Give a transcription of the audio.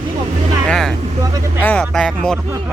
ที่ผมซื้อมาตัวก็จะ แตกหมด